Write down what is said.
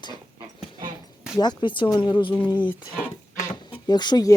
Як ви цього не розумієте? Якщо є.